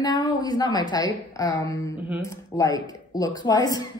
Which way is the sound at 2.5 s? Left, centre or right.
Centre.